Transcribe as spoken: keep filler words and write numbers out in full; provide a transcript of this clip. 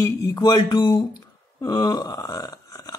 Equal to.